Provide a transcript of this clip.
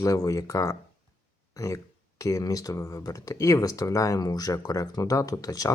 Яке місто ви виберете. І виставляємо вже коректну дату та час.